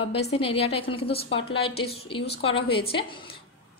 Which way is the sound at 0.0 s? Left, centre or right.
Centre.